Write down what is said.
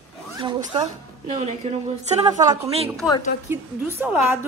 Não gostou? Não, não é que eu não gostei. Você não vai falar comigo? Pô, eu tô aqui do seu lado.